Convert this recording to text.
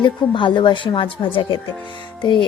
খুব ভালোবাসে মাছ ভাজা খেতে। তো।